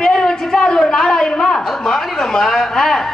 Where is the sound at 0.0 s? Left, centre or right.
Centre.